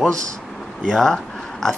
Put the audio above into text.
Yeah.